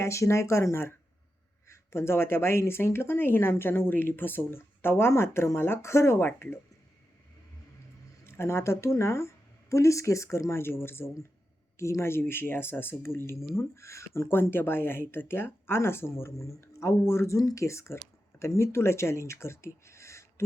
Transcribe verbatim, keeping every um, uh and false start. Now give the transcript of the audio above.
अशी नाही करणार. पण जेव्हा त्या बाईने सांगितलं का नाही, हिनं आमच्या नवरीली फसवलं, तेव्हा मात्र मला खरं वाटलं. आणि आता तू ना पोलीस केस कर माझ्यावर जाऊन की ही माझ्याविषयी असं असं बोलली म्हणून, आणि कोणत्या बाई आहेत तर त्या आणासमोर म्हणून आवर्जून केस कर. आता मी तुला चॅलेंज करते. तू.